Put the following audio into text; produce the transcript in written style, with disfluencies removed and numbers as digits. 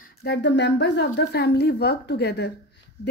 That the members of the family work together.